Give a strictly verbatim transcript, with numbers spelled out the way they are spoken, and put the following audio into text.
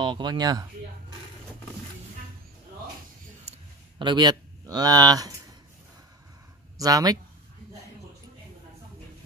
Các bác nha. Đặc biệt là giá mic.